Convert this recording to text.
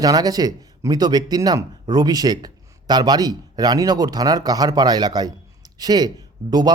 জানা গেছে, মৃত ব্যক্তির নাম রবি শেখ। তার বাড়ি রানীনগর থানার কাহারপাড়া এলাকায়। সে ডোবা।